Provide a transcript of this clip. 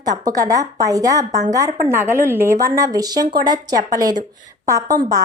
తప్పు కదా. పైగా బంగారపు నగలు లేవన్న విషయం కూడా చెప్పలేదు. పాపం.